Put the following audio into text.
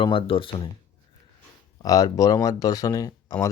মার দর্শনে। আর বড় মার দর্শনে আমাদের।